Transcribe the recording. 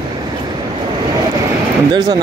And there's an